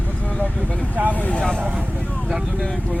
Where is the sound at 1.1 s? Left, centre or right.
Left.